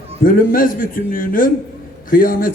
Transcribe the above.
Bölünmez bütünlüğünün kıyamet.